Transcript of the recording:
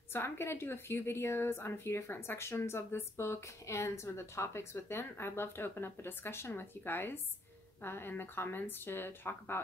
So I'm going to do a few videos on a few different sections of this book and some of the topics within. I'd love to open up a discussion with you guys in the comments to talk about.